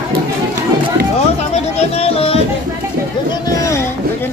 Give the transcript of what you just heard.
Oh, sampai di kene lho. Di kene.